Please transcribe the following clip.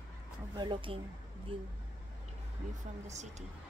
Overlooking view. View from the city.